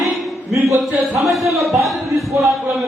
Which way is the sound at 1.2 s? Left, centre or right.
Centre.